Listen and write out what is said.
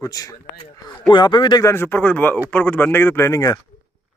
कुछ। वो यहाँ पे भी देख दानिश, ऊपर कुछ बनने की तो प्लानिंग है।